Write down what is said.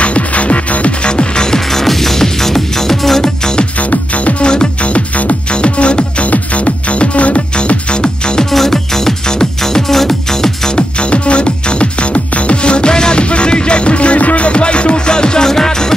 Going out to the DJ producer in the place also, shout out to the